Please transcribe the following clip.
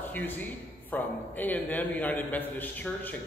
Husey from A&M United Methodist Church in